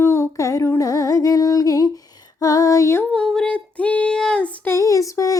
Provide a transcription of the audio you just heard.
కరుణగల్గి ఆయువు వృద్ధి అష్టైశ్వర్య.